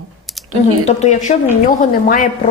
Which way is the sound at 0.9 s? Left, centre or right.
Centre.